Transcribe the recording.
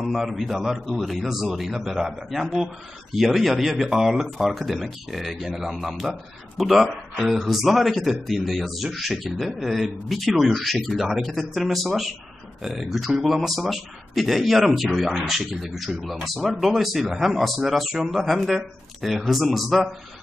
Vidalar ıvırıyla zıvırıyla beraber. Yani bu yarı yarıya bir ağırlık farkı demek genel anlamda. Bu da hızlı hareket ettiğinde yazıcı şu şekilde 1 kiloyu şu şekilde hareket ettirmesi var. Güç uygulaması var. Bir de yarım kiloyu aynı şekilde güç uygulaması var. Dolayısıyla hem aselerasyonda hem de hızımızda.